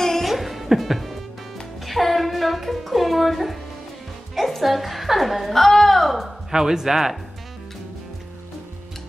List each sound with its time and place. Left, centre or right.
0.2 s music: centre
1.9 s a woman's voice: centre
6.5 s speech: centre